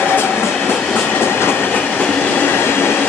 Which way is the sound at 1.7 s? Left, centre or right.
Left.